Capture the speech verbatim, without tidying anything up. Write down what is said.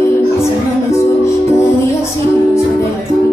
Pasando el sol, cada día siglo sobre.